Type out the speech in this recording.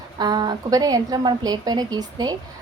కుబేర యంత్రం మన ప్లేట్ పైన గీస్తే.